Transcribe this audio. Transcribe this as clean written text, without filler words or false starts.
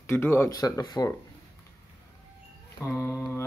To do outside of work.